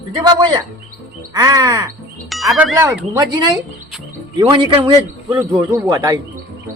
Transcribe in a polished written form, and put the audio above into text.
બીજું બાપુ, હા, આપણે પેલા ભૂમતજી નહીં, એવો નીકળ હું એ પેલું જોતું બતાવી.